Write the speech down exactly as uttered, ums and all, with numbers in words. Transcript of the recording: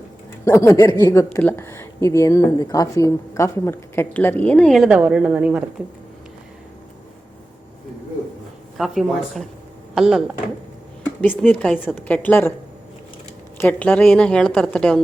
ನಮ್ಮ ಮನೆಯವ್ರಿಗೆ ಗೊತ್ತಿಲ್ಲ ಇದು ಏನಂದು. ಕಾಫಿ ಕಾಫಿ ಮಾಡ್ಕ ಕೆಟ್ಲರ್ ಏನೋ ಹೇಳ್ದ ವರುಣ, ನನಗೆ ಮರ್ತು. ಕಾಫಿ ಮಾಡ್ಕೊಳ ಅಲ್ಲಲ್ಲ, ಬಿಸಿನೀರು ಕಾಯಿಸೋದು ಕೆಟ್ಲರ್. ಕೆಟ್ಲರ್ ಏನೋ ಹೇಳ್ತಾರೆ ತಡೆ ಒಂದು.